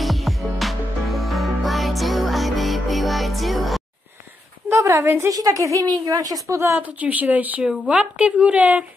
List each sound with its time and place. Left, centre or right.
0.0 s music: centre
4.6 s a sound: right
5.0 s a woman's voice: right
5.3 s a woman's voice: right
6.8 s a woman's voice: right
7.9 s a woman's voice: centre